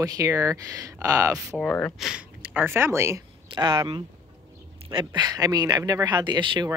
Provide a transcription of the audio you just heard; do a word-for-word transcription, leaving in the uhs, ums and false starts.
Here uh, for our family. Um, I, I mean, I've never had the issue where